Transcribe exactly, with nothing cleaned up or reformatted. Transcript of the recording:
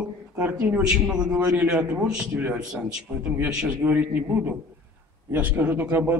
В картине очень много говорили о творчестве Льва Александровича, поэтому я сейчас говорить не буду. Я скажу только об